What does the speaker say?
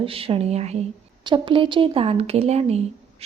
शनी आहे. चपलेचे दान केल्याने.